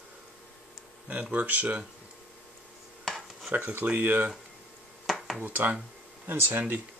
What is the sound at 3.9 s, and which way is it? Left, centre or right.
Speech, right.